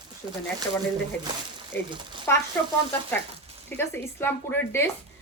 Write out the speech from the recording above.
অসুবিধা নেই, একটা বান্ডেল দেখাই দিই। এই যে 550 টাকা, ঠিক আছে? ইসলামপুরের ড্রেস।